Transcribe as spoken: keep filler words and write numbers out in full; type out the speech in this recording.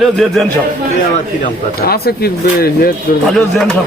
আছে কি বে- ইয়ে করে। তাহলে।